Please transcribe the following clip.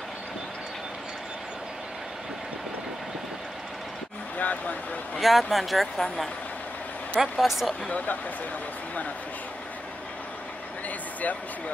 Yardman jerk pan, man. Proper something.